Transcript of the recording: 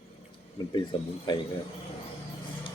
มันเป็นสมุนไพรครับ